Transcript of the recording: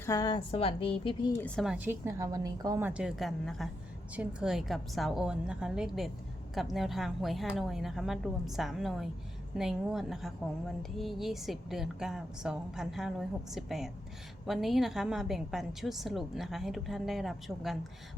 ค่ะสวัสดีพี่ๆสมาชิกนะคะ วันนี้ก็มาเจอกันนะคะ เช่นเคยกับสาวโอนนะคะ เลขเด็ดกับแนวทางหวยฮานอยนะคะ มัดรวม 3 หน่วยในงวดนะคะของวันที่ 20 เดือน 9 2568 วันนี้นะคะมาแบ่งปันชุดสรุปนะคะ ให้ทุกท่านได้รับชมกัน